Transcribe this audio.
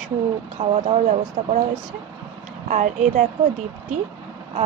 খাওয়া দাওয়ার ব্যবস্থা করা হয়েছে। আর এ দেখো দীপ্তি।